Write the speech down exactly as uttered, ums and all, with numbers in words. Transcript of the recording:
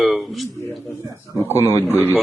Виконувати бойові.